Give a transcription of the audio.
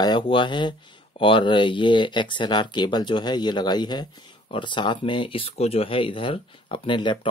आया हुआ है और ये XLR cable जो है ये लगाई है और साथ में इसको जो है इधर अपने लैपटॉप।